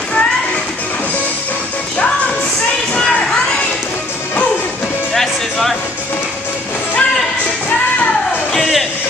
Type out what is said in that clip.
Friend. Show 'em Cesar, honey. Ooh. Yes, Cesar. Get it. Get it.